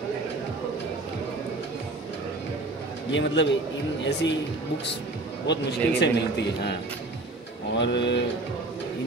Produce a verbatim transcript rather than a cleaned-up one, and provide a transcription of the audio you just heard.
ये मतलब इन ऐसी बुक्स बहुत मुश्किल से मिलती है। हाँ, और।